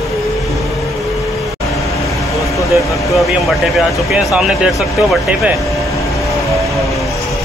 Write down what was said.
दोस्तों देख सकते हो अभी हम भट्टे पे आ चुके हैं, सामने देख सकते हो भट्टे पे।